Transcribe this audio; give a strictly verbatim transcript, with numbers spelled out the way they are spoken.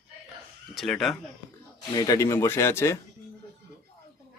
ছেলেটা, মেয়েটা ডিমে বসে আছে।